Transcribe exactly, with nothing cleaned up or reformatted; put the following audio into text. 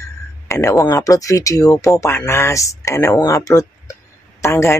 Enek wong upload video po panas, enek wong upload tangga.